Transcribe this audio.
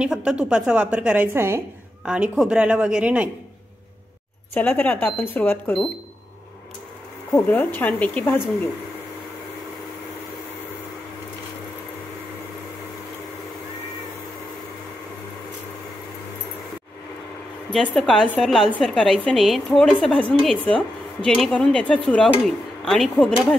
फक्त तुपाचा वापर करायचा आहे आणि खोबऱ्याला वगैरे नाही. चला तर आता आपण सुरुवात करू. खोबरं छानपैकी भाजून घेऊ. जास्त काळसर लालसर करायचं नाही, थोडंसं भाजून घ्यायचं जेणेकरून त्याचा चुरा होईल आणि खोबरं.